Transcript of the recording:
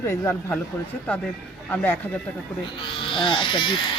Result ভালো করেছে তাদের আমরা 1000 টাকা করে একটা গিফট।